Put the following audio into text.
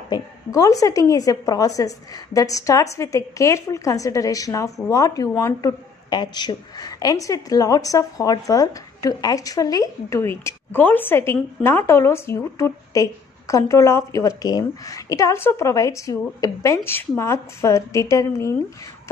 Goal setting is a process that starts with a careful consideration of what you want to achieve, ends with lots of hard work to actually do it. Goal setting not allows you to take control of your game, it also provides you a benchmark for determining